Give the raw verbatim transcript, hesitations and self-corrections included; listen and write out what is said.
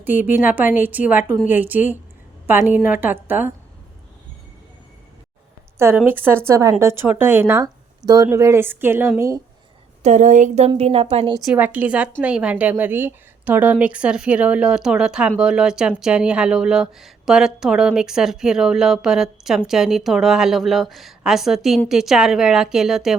ती बिना पाण्याची वाटून घ्यायची, पाणी न टाकता. तर मिक्सरचं भांडं छोटं आहे ना, दोन वेळेस केलं मी. तर एकदम बिना पाण्याची वाटली जात नाही भांड्यामध्ये. थोडं मिक्सर फिरवलं, थोडं थांबवलं, चमच्यानी हलवलं, परत थोडं मिक्सर फिरवलं, परत चमच्यानी थोडं हलवलं, असं तीन ते चार वेळा केलं. ते.